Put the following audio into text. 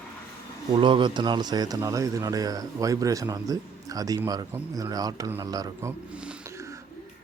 உலோகத்தினால் செய்யறதுனால இதனுடைய வைப்ரேஷன் வந்து அதிகமாக இருக்கும். இதனுடைய ஆற்றல் நல்லாயிருக்கும்.